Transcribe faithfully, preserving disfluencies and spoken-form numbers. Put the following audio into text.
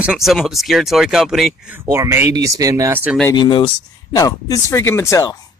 Some, some obscure toy company, or maybe Spin Master, maybe Moose. No, this is freaking Mattel.